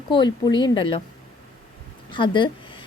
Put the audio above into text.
കോൽപ്പുളി ഉണ്ടല്ലോ, അത്.